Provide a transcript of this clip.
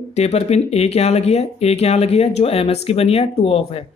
Taper pin एक यहाँ लगी है, एक यहाँ लगी है, जो MS की बनी है, 2 ऑफ है।